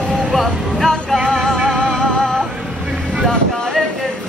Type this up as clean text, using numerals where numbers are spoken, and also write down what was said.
Ua punaka, ka ʻeke.